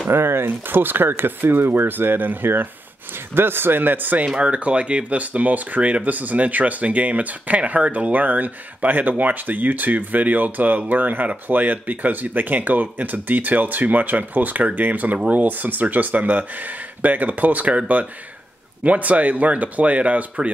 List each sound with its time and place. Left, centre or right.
0.1 s speech: right
4.4 s speech: right